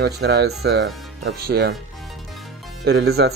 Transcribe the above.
Очень нравится вообще реализация.